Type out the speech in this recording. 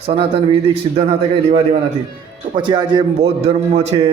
સનાતન વૈદિક સિદ્ધાંત સાથે કંઈ લેવા દેવા નથી. તો પછી આ જે બૌદ્ધ ધર્મ છે.